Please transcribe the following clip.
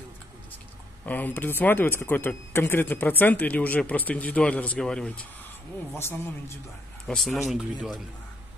Какую-то скидку. Предусматривается какой-то конкретный процент или уже просто индивидуально разговариваете? Ну, в основном индивидуально. В основном индивидуально.